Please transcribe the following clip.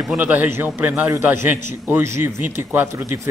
Tribuna da Região, plenário da gente, hoje 24 de